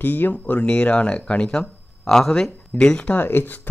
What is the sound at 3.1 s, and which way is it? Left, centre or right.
Speech, left.